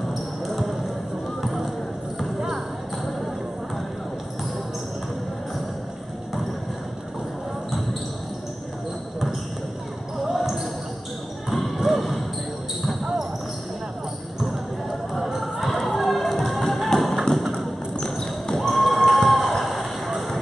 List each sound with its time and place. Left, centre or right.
0.1 s basketball bounce: centre
10.2 s basketball bounce: centre
14.4 s basketball bounce: centre
15.6 s music: centre
17.9 s a sound: centre
18.6 s a sound: centre
20.1 s music: centre